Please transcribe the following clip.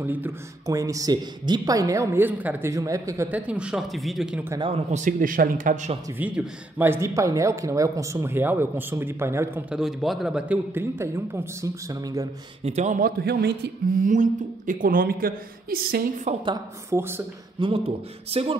Litro com NC. De painel mesmo, cara, teve uma época que eu até tenho um short vídeo aqui no canal, eu não consigo deixar linkado o short vídeo, mas de painel, que não é o consumo real, é o consumo de painel de computador de bordo, ela bateu 31,5, se eu não me engano. Então é uma moto realmente muito econômica e sem faltar força no motor. Segundo